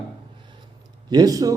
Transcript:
예수.